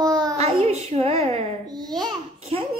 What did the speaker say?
Are you sure? Yes. Can